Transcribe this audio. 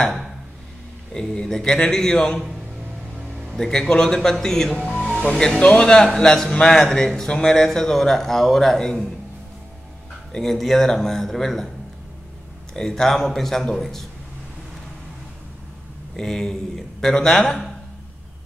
De qué religión, de qué color de partido, porque todas las madres son merecedoras ahora en el Día de la Madre, ¿verdad? Estábamos pensando eso. Pero nada.